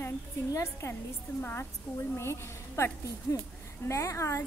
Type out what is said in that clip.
Senior secondary smart school में पढ़ती हूँ। मैं आज।